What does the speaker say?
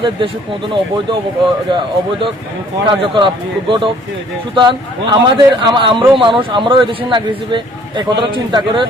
দেশে কোনো ধরনের অবৈধ কার্যকলাপ ঘটক। সুতরাং আমরাও মানুষ, আমরাও এদেশের নাগরিক হিসেবে একথা চিন্তা করে।